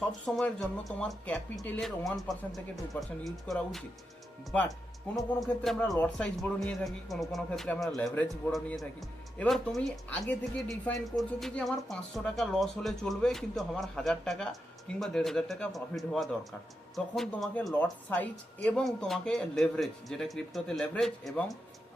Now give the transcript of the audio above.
সব সময়ের জন্য তোমার ক্যাপিটালের 1% থেকে 2% ইউজ করা উচিত। বাট কোনো কোনো ক্ষেত্রে আমরা লট সাইজ বড় নিয়ে থাকি, কোনো কোনো ক্ষেত্রে আমরা লেভারেজ বড় নিয়ে থাকি। এবার তুমি আগে থেকে ডিফাইন করছো কি যে আমার 500 টাকা লস হলে চলবে, কিন্তু আমার 1000 টাকা কিংবা 1500 টাকা প্রফিট হওয়া দরকার। তখন তোমাকে লট সাইজ এবং তোমাকে লেভারেজ, যেটা ক্রিপ্টোতে লেভারেজ এবং